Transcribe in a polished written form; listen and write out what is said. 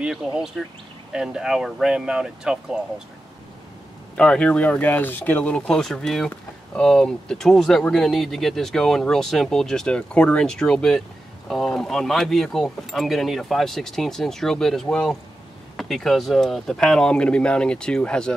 Vehicle holster and our Ram mounted TuffClaw holster. All right, here we are, guys. Just get a little closer view. The tools that we're going to need to get this going, real simple, just a 1/4 inch drill bit. On my vehicle, I'm going to need a 5/16 inch drill bit as well, because the panel I'm going to be mounting it to has a